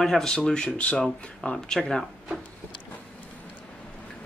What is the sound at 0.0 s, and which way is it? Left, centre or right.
Speech, centre.